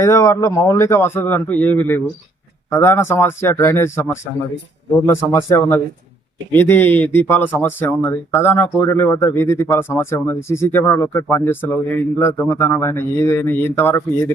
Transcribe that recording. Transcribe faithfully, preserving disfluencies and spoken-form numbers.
ఐదో వార్డులో మౌలిక వసతులు అంటూ ఏవి లేవు. ప్రధాన సమస్య డ్రైనేజ్ సమస్య ఉన్నది, రోడ్ల సమస్య ఉన్నది, వీధి దీపాల సమస్య ఉన్నది. ప్రధాన కూడలి వద్ద వీధి దీపాల సమస్య ఉన్నది. సీసీ కెమెరాలు ఒక్కటి పనిచేస్తలేవు. ఏ ఇంట్లో దొంగతనాలు అయినా ఏదైనా ఇంతవరకు ఏది.